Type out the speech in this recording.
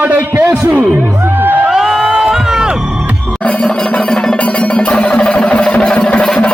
Keshu.